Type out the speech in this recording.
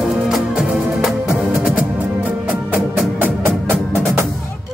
(no speech)